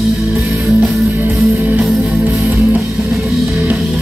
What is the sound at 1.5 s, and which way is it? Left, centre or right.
Music, right.